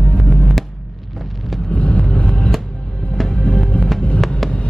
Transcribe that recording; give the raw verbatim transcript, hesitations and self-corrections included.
(no speech)